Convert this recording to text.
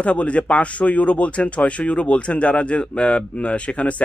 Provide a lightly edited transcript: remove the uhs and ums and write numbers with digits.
কথা বলি যে 500 ইউরো বলছেন, 600 ইউরো বলছেন যারা, যে সেখানে।